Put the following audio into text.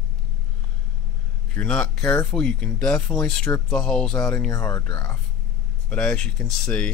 If you're not careful, you can definitely strip the holes out in your hard drive. But as you can see,